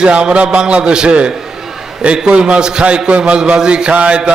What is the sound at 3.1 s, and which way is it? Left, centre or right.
Speech, right.